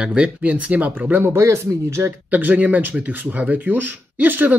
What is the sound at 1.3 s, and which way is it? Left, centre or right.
Speech, right.